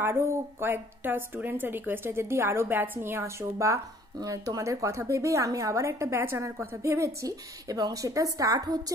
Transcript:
আরও কয়েকটা স্টুডেন্টসের রিকোয়েস্ট যে দি আরও ব্যাচ নিয়ে আসো, বা তোমাদের কথা ভেবেই আমি আবার একটা ব্যাচ আনার কথা ভেবেছি এবং সেটা স্টার্ট হচ্ছে।